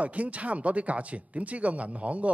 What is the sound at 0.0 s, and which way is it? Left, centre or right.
Speech, right.